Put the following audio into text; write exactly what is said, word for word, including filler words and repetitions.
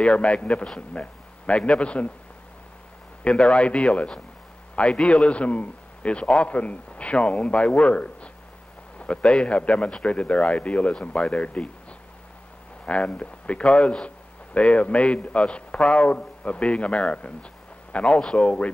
They are magnificent men, magnificent in their idealism. Idealism is often shown by words, but they have demonstrated their idealism by their deeds. And because they have made us proud of being Americans and also